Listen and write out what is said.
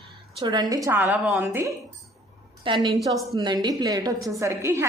చూడండి, చాలా బాగుంది. 10 ఇంచ్ వస్తుందండి ప్లేట్ వచ్చేసరికి.